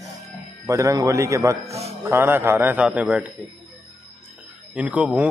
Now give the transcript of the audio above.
बजरंगबली के भक्त खाना खा रहे हैं साथ में बैठ के। इनको भूख।